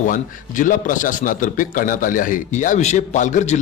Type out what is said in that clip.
आवाहन जिल्हा प्रशासनातर्फे करण्यात आले आहे. याविषयी पालघर जिल्हा.